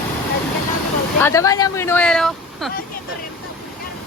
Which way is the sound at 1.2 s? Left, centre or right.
Centre.